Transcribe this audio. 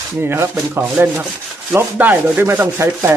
นี่นะครับเป็นของเล่นนะครับ ลบได้โดยที่ไม่ต้องใช้แปรง